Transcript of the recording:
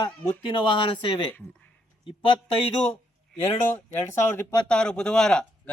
ಮುತ್ತಿನ ವಾಹನ ಸೇವೆ 25/2/2026 ಬುಧವಾರ.